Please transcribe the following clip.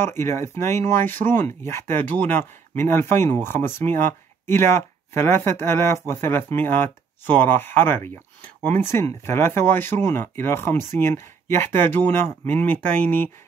إلى 22 يحتاجون من 2500 إلى 3300 سعرة حرارية، ومن سن 23 إلى 50 يحتاجون من 200.